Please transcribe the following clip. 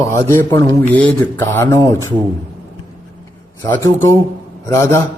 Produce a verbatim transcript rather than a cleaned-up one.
આજે પણ હું એ જ કાનો છું. સાચું કહું રાધા?